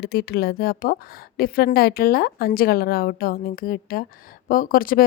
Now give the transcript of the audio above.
ഉൾപ്പെടുത്തിയിട്ടുള്ളത്. അപ്പോൾ ഡിഫറെന്റ് ആയിട്ടുള്ള 5 കളറാവും കേട്ടോ നിങ്ങൾക്ക് കിട്ടുക. അപ്പോൾ കുറച്ച് പേർ.